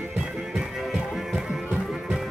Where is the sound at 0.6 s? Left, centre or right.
Centre.